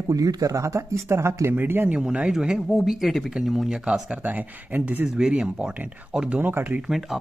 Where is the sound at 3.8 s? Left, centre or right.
Centre.